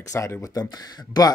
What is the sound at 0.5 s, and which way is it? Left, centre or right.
Speech, left.